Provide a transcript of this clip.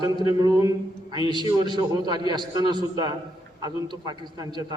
स्वातंत्र्य मिळून 80 वर्ष होत आली असताना सुद्धा अजून तो पाकिस्तानच्या.